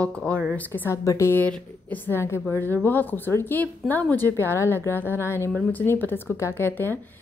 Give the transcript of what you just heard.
और उसके साथ बटेर, इस तरह के बर्ड्स, और बहुत खूबसूरत। ये इतना मुझे प्यारा लग रहा था ना एनिमल, मुझे नहीं पता इसको क्या कहते हैं।